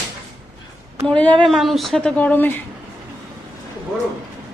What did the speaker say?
মরে যাবে মানুষ সাথে গরমে।